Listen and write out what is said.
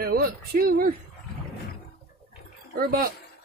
Yeah, what? Shoot, we're about.